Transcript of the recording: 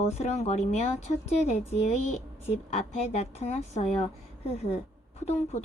어슬렁거리며 첫째 돼지의 집 앞에 나타났어요. 흐흐. 포동포동.